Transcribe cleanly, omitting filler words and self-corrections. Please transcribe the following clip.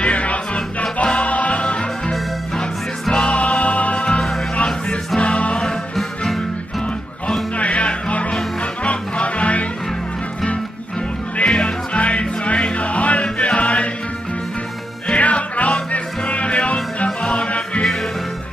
Aus und der Bar, was ist wahr, was ist wahr? Dann kommt der Herr Baron von Rock herein und lädt uns gleich zu einer Halbe ein. Er braut das gute und der Bier.